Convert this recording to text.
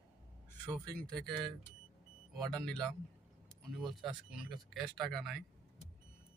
Shopping থেকে order নিলাম। উনি বলছে আজকে ওনার কাছে ক্যাশ টাকা নাই।